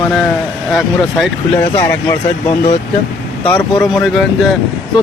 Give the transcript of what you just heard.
মানে এক মুড়া সাইড খুলে গেছে, আর এক মুড়া সাইড বন্ধ হচ্ছে। তারপরও মনে করেন যে।